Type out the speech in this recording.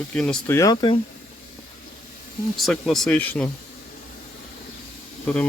Спокійно стояти. Ну, все класично.